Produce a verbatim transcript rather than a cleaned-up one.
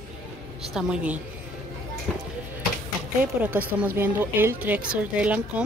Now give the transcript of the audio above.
Está muy bien. Ok, por acá estamos viendo el Trexor de Lancôme.